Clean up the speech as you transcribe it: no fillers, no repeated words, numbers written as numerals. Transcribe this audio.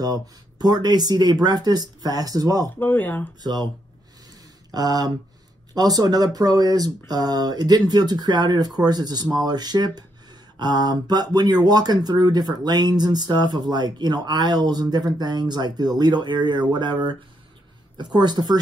So port day, sea day breakfast, fast as well. Oh, yeah. So, also another pro is it didn't feel too crowded. Of course, it's a smaller ship. But when you're walking through different lanes and stuff of like, you know, aisles and different things like through the Lido area or whatever, of course, the first